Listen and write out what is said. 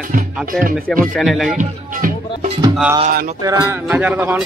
ᱦᱟᱱᱛᱮ ᱱᱟᱥᱮᱭᱟᱜ ᱵᱚᱱ ᱥᱮᱱ ᱦᱮᱡ ᱞᱮᱱᱜᱮ᱾ ᱟᱨ ᱱᱚᱛᱮ ᱨᱮ ᱱᱟᱡᱟᱨᱟ ᱫᱚ ᱦᱚᱸ।